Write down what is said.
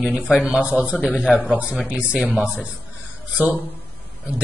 Unified mass also they will have approximately same masses. So